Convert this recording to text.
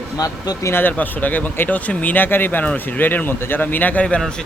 মাত্র 3500 টাকা। এবং এটা হচ্ছে মিনাকারি বেনারসি রেডের মধ্যে। যারা মিনাকারি বেনারসি।